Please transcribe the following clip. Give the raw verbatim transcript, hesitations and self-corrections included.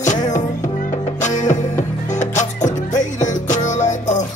Down, man. I was quick to pay that girl like, uh.